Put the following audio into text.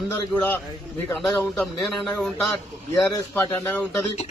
అందరికి కూడా మీకు అండగా ఉంటాం. నేను అండగా ఉంటా, బీఆర్ఎస్ పార్టీ అండగా ఉంటది.